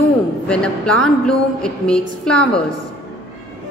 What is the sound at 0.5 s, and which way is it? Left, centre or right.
Speech, centre.